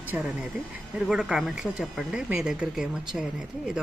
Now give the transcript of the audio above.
ఇచ్చారనేది. మీరు కూడా కామెంట్స్లో చెప్పండి మీ దగ్గరికి ఏమొచ్చాయనేది. ఇది.